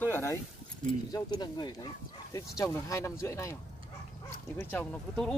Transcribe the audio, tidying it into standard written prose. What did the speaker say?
Tôi ở đấy, chị dâu tôi là người ở đấy. Thế trồng được 2 năm rưỡi nay rồi. Thì cái trồng nó cứ tốt.